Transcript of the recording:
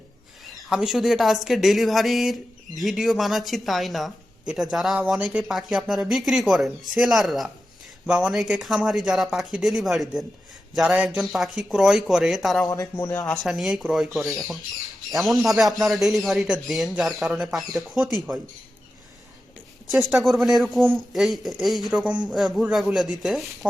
আমি শুধু এটা আজকে ডেলিভারির ভিডিও বানাচ্ছি তাই না, এটা যারা অনেকে পাখি আপনারা বিক্রি করেন, সেলাররা বা অনেকে খামারি যারা পাখি ডেলিভারি দেন, যারা একজন পাখি ক্রয় করে তারা অনেক মনে আশা নিয়েই ক্রয় করে। এখন এমনভাবে আপনারা ডেলিভারিটা দেন যার কারণে পাখিটা ক্ষতি হয়। চেষ্টা করবেন এরকম এই রকম ভুররাগুলো দিতে।